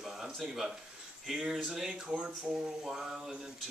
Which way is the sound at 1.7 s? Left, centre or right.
Centre.